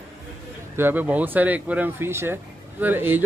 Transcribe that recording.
तो यहाँ पे बहुत सारे एक्वेरियम फिश है। Sir, as.